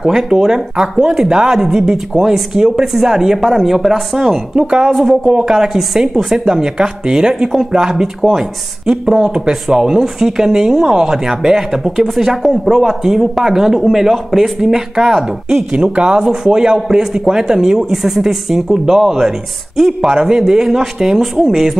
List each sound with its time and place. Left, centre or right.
0.0 s speech: centre
4.6 s speech: centre